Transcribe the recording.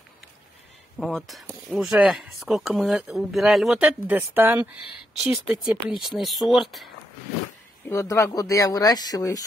Вот, уже сколько мы убирали. Вот это Дестан, чисто тепличный сорт. И вот 2 года я выращиваю.